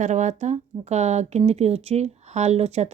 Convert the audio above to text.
తర్వాత ఇంకా కిందికి వచ్చి హాల్లో చెత్త.